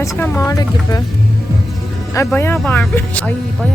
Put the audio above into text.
Gerçekten mağara gibi. Ay bayağı varmış. Ay bayağı.